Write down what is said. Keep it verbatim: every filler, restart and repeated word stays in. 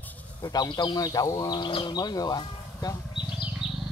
Tôi trồng trong chậu mới nha các bạn. Đó.